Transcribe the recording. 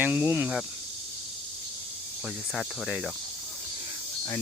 งมุมครับ บ่จะชัดเท่าใดดอก